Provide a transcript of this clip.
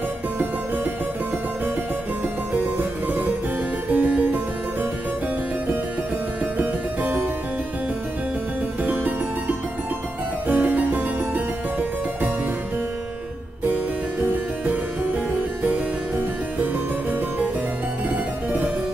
(no speech)